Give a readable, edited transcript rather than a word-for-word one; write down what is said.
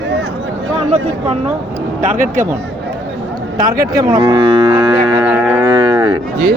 54, 53। Target কেমন? Target কেমন আপনার? জি।